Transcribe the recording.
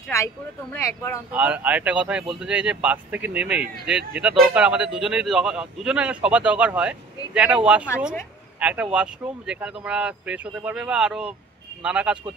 Try করে তোমরা একবার অন্তত। আর আরেকটা কথা আমি বলতে চাই যে বাস থেকে নেমেই যেটা দরকার আমাদের দুজনেই, দুজনে সবার দরকার হয় যে একটা ওয়াশরুম যেখানে তোমরা ফ্রেশ হতে পারবে বা আরো নানা কাজ করতে।